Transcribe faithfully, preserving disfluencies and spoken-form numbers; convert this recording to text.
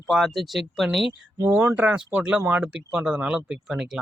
பார்த்து செக் பண்ணி உங்கள் ஓன் டிரான்ஸ்போர்ட்டில் மாடு பிக் பண்ணுறதுனால பிக் பண்ணிக்கலாம்.